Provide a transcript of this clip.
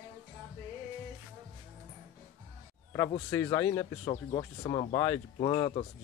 Para vocês aí, né, pessoal, que gosta de samambaia, de plantas,